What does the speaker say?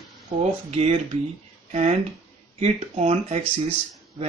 Of gear B and it on axis.